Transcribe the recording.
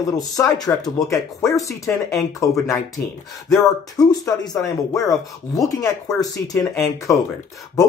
A little side trip to look at quercetin and COVID-19. There are two studies that I am aware of looking at quercetin and COVID. Both